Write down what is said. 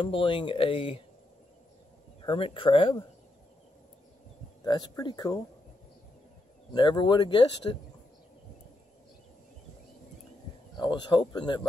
Resembling a hermit crab. That's pretty cool. Never would have guessed it. I was hoping that